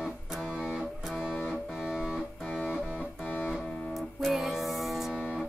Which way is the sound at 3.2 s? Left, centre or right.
Left.